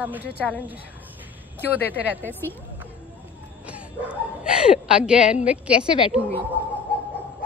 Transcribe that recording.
मुझे चैलेंज क्यों देते रहते हैं? सी अगेन मैं कैसे बैठूंगी?